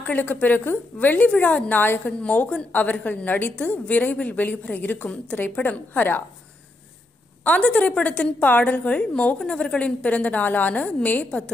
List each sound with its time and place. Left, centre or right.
0.0 s a woman's voice: left
7.6 s a woman's voice: centre